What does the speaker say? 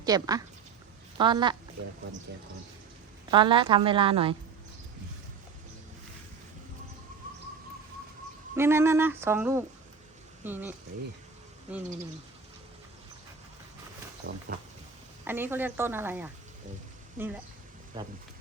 เก็บอะร้อนละ แกก่อนแกก่อน ร้อนละทำเวลาหน่อย นี่นั่นนะสองลูก นี่นี่ เฮ้ย นี่นี่นี่ สองฝัก อันนี้เขาเรียกต้นอะไรอ่ะ เออ นี่แหละ กัน